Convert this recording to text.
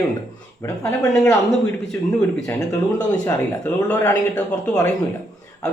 ഉണ്ട്. ഇവിടെ പല പെണ്ണുങ്ങൾ അന്ന് പീഡിപ്പിച്ചു ഇന്ന് പീഡിപ്പിച്ചു, അതിന് തെളിവുണ്ടോയെന്ന് വെച്ചാൽ അറിയില്ല. തെളിവുള്ളവരാണെങ്കിൽ പുറത്ത് പറയുന്നില്ല.